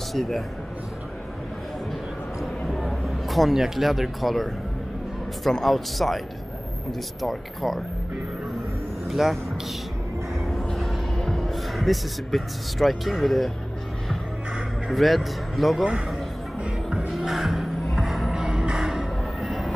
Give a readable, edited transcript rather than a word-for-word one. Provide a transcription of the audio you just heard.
See the cognac leather color from outside on this dark car. Black. This is a bit striking with a red logo.